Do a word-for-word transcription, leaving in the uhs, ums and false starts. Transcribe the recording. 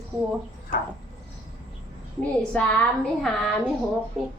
คู่ ครับ มีสามมีห้ามีหกมี